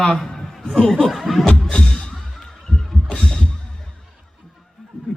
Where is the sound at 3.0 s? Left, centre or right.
Centre.